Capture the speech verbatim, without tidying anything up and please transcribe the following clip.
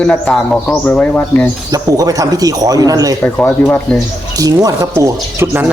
หน้าต่างออกเข้าไปไว้วัดไง แล้วปู่ก็ไปทำพิธีขออยู่นั่นเลย ไปขอที่วัดเลย กี่งวดครับปู่ชุดนั้น